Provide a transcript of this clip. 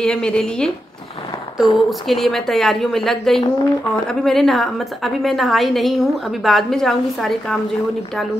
है मेरे लिए, तो उसके लिए मैं तैयारियों में लग गई हूँ। और अभी मैंने अभी मैं नहाई नहीं हूँ, अभी बाद में जाऊँगी, सारे काम जो है वो निपटा लूँगी।